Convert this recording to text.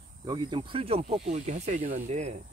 여기 좀 풀 좀 뽑고 이렇게 했어야 되는데.